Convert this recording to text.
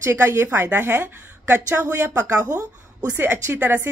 का ये फायदा है, कच्चा हो या पका हो, उसे अच्छी तरह से।